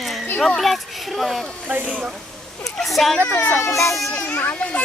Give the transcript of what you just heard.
Роблять всякі.